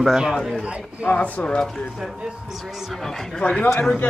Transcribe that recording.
Bad. Oh, that's so rough, dude. It's like, you know, Enrique.